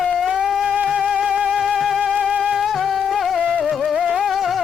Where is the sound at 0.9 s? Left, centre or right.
Right.